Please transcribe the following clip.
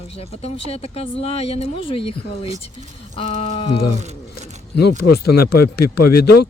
Вже, тому що я така зла, я не можу її хвалити. А Да. Ну, просто на повідок.